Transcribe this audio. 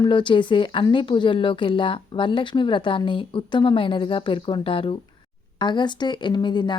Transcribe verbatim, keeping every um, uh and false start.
చేసే అన్ని పూజల్లోకెల్లా వరలక్ష్మి వ్రతాన్ని ఉత్తమమైనదిగా పేర్కొంటారు. ఆగస్టు ఎనిమిదిన.